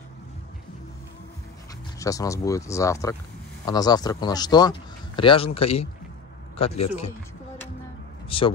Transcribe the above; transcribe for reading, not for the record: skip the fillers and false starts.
Сейчас у нас будет завтрак. А на завтрак у нас что? Ряженка и котлетки. Все.